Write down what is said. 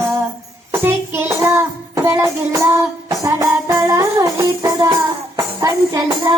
ದಿಕ್ಕಿಲ್ಲ ಬೆಳಗಿಲ್ಲ, ತಳ ತಳ ಹೊಳಿತದ ಕಂಚೆಲ್ಲ.